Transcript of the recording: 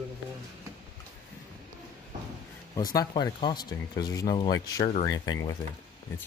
Well, it's not quite a costume because there's no like shirt or anything with it. It's